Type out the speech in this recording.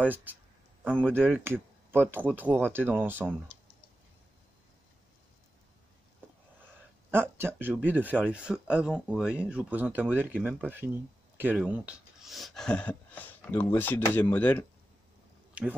Reste un modèle qui est pas trop trop raté dans l'ensemble. Ah tiens, j'ai oublié de faire les feux avant, vous voyez, je vous présente un modèle qui est même pas fini. Quelle honte. Donc voici le deuxième modèle. Mais